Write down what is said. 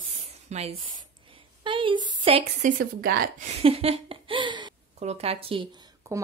Mais sexy, sem ser vulgar. Colocar aqui com